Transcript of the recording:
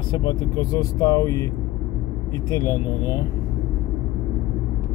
Chyba tylko został i tyle, no nie?